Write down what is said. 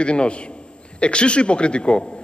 Επιδεινώσει. Εξίσου υποκριτικό.